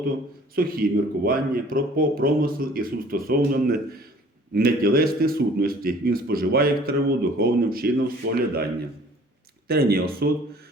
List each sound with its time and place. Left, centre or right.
0.5 s a man's voice: right
9.6 s a man's voice: right